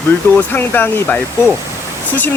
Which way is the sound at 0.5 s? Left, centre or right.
Left.